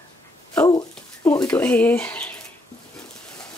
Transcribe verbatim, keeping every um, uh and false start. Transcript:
Oh, what we got here?